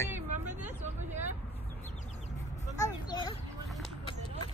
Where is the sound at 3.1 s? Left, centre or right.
Centre.